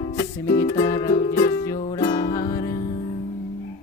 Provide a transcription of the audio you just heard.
Si mi guitarra oyes llorar.